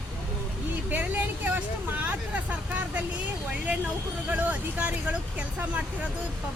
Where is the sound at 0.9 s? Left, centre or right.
Right.